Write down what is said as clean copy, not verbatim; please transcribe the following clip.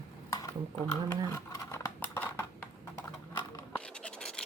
กลมๆ งามๆ